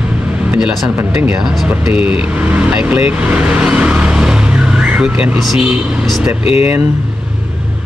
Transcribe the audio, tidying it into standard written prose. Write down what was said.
Penjelasan penting ya, seperti I click, quick and easy step in.